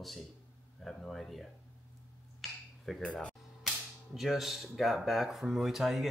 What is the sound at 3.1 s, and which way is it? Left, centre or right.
Speech, centre.